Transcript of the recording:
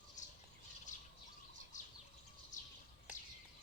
(no speech)